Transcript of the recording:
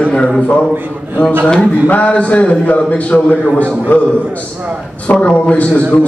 Been there before. You know what I'm saying? You be mad as hell. You gotta mix your liquor with some Uggs. Fuck, I'm gonna mix this goose.